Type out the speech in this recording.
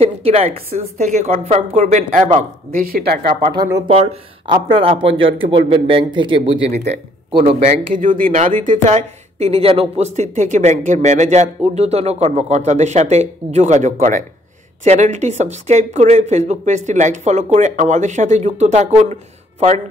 কিনা এক্সচেঞ্জ থেকে কনফার্ম করবেন এবং দেশে টাকা পাঠানোর পর আপনার আপনজনকে বলবেন ব্যাংক থেকে বুঝে নিতে। কোনো ব্যাংকে যদি না দিতে চায়, তিনি যেন উপস্থিত থেকে ব্যাংকের ম্যানেজার, ঊর্ধ্বতন কর্মকর্তাদের সাথে যোগাযোগ করে। চ্যানেলটি সাবস্ক্রাইব করে ফেসবুক পেজটি লাইক ফলো করে আমাদের সাথে যুক্ত থাকুন। ফরেন।